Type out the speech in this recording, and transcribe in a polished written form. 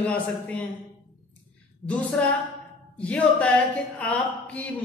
लगा सकते हैं। दूसरा ये होता है कि आपकी।